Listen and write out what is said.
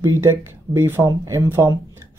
BTech, BPharm, MPharm,